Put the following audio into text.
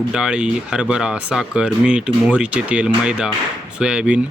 डाळी, हरभरा, साखर, मीठ, मोहरीचे तेल, मैदा, सोयाबीन.